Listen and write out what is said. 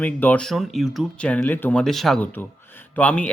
দর্শন ইউটিউব চ্যানেলে তোমাদের স্বাগত। তো আমি